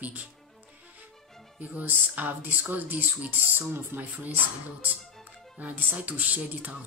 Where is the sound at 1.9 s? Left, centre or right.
Right.